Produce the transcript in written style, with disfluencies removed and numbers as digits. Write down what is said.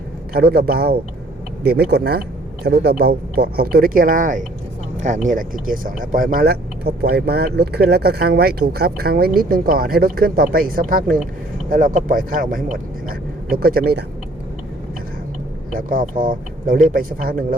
ถ้ารถเราเบา เบรกไม่กดนะ ถ้ารถเราเบาปล่อยออกตัวด้วยเกียร์อะไร นี่แหละคือเกียร์สองแล้วปล่อยมาแล้วพอปล่อยมารถเคลื่อนแล้วก็ค้างไว้ถูกครับค้างไว้นิดนึงก่อนให้รถเคลื่อนต่อไปอีกสักพักหนึ่งแล้วเราก็ปล่อยคลัตช์ออกมาให้หมดเห็นไหมรถก็จะไม่ดับ นะครับแล้วก็พอเราเร่งไปสักพักหนึ่งเรา